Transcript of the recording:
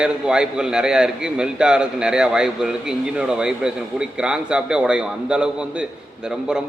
வாய்ப்புகள் நிறையா இருக்குது. மெல்ட் ஆகிறதுக்கு நிறையா வாய்ப்புகள் இருக்குது. இன்ஜினோட வைப்ரேஷன் கூடி கிராங்க் சாஃப்டே உடையும். அந்த அளவுக்கு வந்து இந்த ரொம்ப ரொம்ப.